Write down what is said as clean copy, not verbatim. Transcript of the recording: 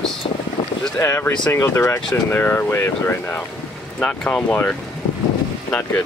Just every single direction there are waves right now. Not calm water. Not good.